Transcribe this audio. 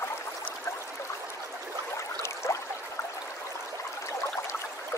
(no speech)